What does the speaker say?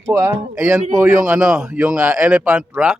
Po ayan po yung ano, yung Elephant Rock.